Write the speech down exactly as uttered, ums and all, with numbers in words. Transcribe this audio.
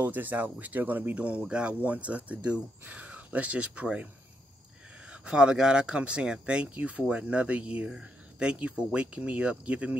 Close this out. We're still gonna be doing what God wants us to do. Let's just pray. Father God, I come saying thank you for another year. Thank you for waking me up, giving me